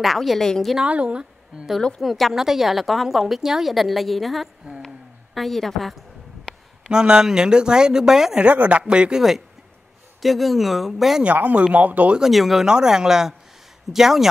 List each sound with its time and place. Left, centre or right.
0.0 s a woman's voice: centre
0.4 s a woman's voice: centre
0.8 s speech: right
2.0 s a woman's voice: centre
4.8 s a sound: centre
6.9 s speech: centre
8.5 s speech: right
10.2 s a woman's voice: centre
11.7 s speech: right
12.2 s a woman's voice: centre
12.6 s speech: centre